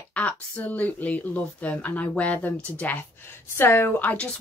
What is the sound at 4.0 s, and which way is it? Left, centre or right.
Speech, left.